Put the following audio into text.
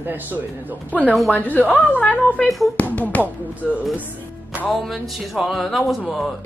在睡那种，不能玩就是哦，我来咯，飞扑，砰砰砰，骨折而死。好，我们起床了。那为什么？